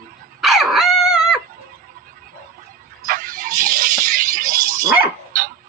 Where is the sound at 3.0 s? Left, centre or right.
Right.